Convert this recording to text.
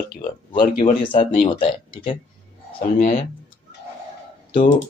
Keyword के साथ नहीं होता है, ठीक है, समझ में आया। तो।